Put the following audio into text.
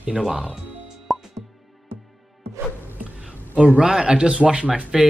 in a while. Alright, I just washed my face.